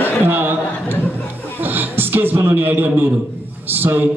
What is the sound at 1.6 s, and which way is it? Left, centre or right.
A man's voice, right.